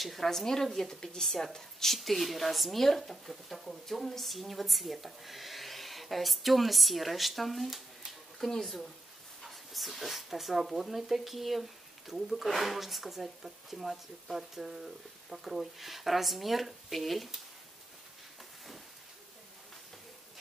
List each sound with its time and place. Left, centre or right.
0.0 s a woman's voice: centre
2.0 s speech: centre
8.5 s a woman's voice: left
9.5 s speech: centre